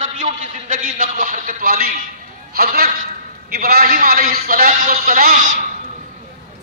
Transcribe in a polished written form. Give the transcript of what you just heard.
नबियों की जिंदगी नक़्ल हरकत वाली। हजरत इब्राहिम अलैहिस्सलाम।